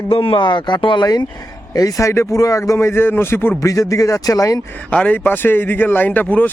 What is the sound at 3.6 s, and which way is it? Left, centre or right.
Speech, left.